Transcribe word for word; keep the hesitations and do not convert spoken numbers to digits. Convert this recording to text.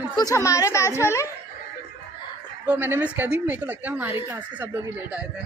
कुछ हमारे बैच वाले। वो मैंने मिस कर दी। मेरे को लगता है हमारी क्लास के सब लोग ही लेट आए थे।